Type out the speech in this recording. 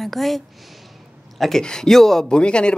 गएँ। ओके, यो भूमिका।